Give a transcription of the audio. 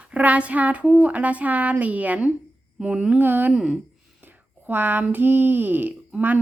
ราชาเหรียญหมุนเงิน ความที่มั่น